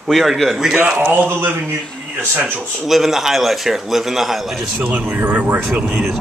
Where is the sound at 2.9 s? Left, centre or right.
Centre.